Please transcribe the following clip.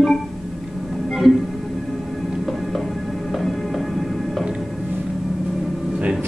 Sein